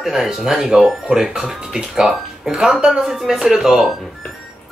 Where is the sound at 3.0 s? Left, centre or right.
Centre.